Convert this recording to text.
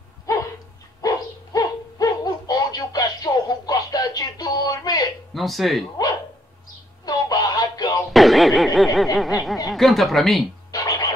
Onde o cachorro gosta de dormir? Não sei. No barracão. Canta pra mim.